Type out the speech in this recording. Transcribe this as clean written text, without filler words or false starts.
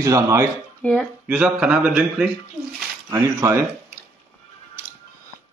Pieces are nice. Yeah. Yusuf, can I have a drink, please? I need to try it.